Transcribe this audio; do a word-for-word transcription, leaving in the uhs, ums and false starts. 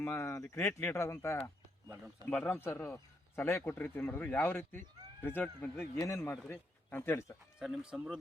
ನಮ್ಮ great leader ಆದಂಥ Balram sir. Balram sir ಸಲಹೆ ಕೊಟ್ಟ ರೀತಿ ಮಾಡಿದ್ರು. ಯಾವ ರೀತಿ ರಿಸಲ್ಟ್ ಬಂದಿದೆ, ಏನೇನು ಮಾಡಿದ್ರಿ ಅಂತೇಳಿ ಸರ್. ಸರ್, ನಿಮ್ಮ ಸಮೃದ್ಧ.